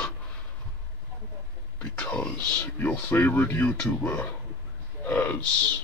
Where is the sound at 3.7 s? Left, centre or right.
Left.